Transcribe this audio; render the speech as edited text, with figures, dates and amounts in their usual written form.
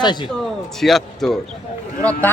76।